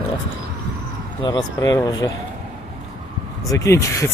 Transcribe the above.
Зараз перерва вже закінчується.